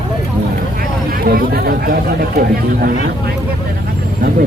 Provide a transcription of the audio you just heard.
เดี๋ยวคุณนำก็เข้ามาเก็บอีกทีนะ น้ำ